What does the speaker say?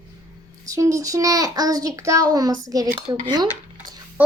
Şimdi içine azıcık daha olması gerekiyor bunun.